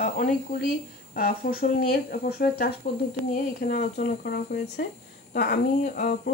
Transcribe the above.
অনেকগুলি ফসল নিয়ে, ফসলের চাষ পদ্ধতি নিয়ে এখানে আলোচনা করা হয়েছে। তো আমি